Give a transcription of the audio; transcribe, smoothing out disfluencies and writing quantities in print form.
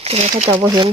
แต่เขาเจ้าบ่เห็น